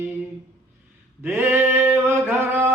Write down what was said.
देवघरा.